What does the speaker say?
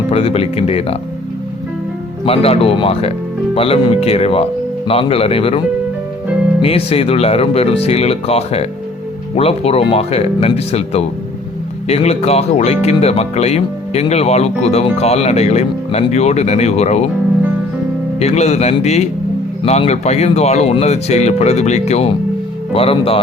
பிரதிபலிக்கின்றேனா? மன்றாடுவோமாக. வல்லமைமிக்க இறைவா, நாங்கள் அனைவரும் நீர் செய்துள்ள அரும்பெரும் செயல்களுக்காக உளப்பூர்வமாக நன்றி செலுத்தவும், எங்களுக்காக உழைக்கின்ற மக்களையும் எங்கள் வாழ்வுக்கு உதவும் கால்நடைகளையும் நன்றியோடு நினைவு கூறவும், எங்களது நன்றியை நாங்கள் பகிர்ந்து வாழும் உன்னத செயலில் பிரதிபலிக்கவும் வரம்.